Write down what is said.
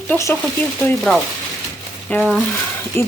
Хто що хотів, то і брав. І